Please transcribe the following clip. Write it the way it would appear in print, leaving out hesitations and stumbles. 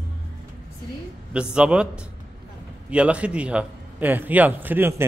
بالضبط. يلا خديها. إيه يلا خديهم اثنين.